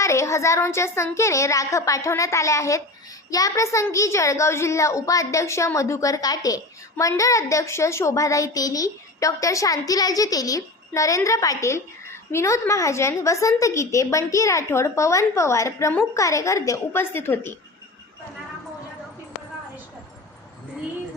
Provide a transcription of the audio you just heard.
हजारोंच्या संख्येने राख पाठवण्यात आल्या आहेत. याप्रसंगी जळगाव जिल्हा उपाध्यक्ष मधुकर काटे, मंडळ अध्यक्ष शोभाताई तेली, डॉक्टर शांतीलालजी तेली, नरेंद्र पाटील, विनोद महाजन, वसंत गीते, बंटी राठोड, पवन पवार प्रमुख कार्यकर्ते उपस्थित होते. रामभाऊ जाधव, पिंपळगाव हरेशकर. मी.